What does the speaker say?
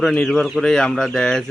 নির্ভর করেই আমরা দেখা যাচ্ছে।